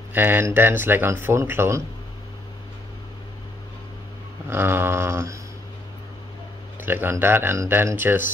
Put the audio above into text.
And then select on phone clone. Click on that and then just